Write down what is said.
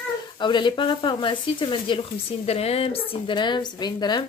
اولا les parapharmacies، الثمن ديالو 50 درهم، 60 درهم، 70 درهم.